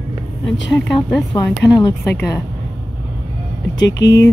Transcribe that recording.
And check out this one. Kind of looks like a Dickies.